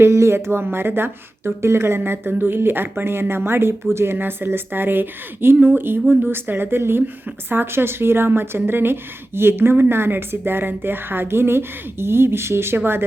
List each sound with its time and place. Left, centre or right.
0.0 s speech: right